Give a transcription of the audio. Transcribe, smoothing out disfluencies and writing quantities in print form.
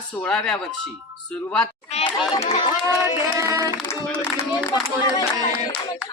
16व्या वर्षी सुरुवात.